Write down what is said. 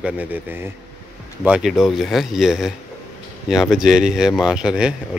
करने देते हैं। बाकी डॉग जो है ये है, यहाँ पे जेरी है, मास्टर है और।